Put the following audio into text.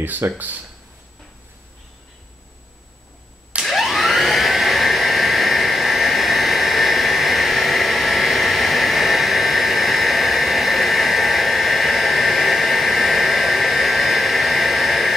6.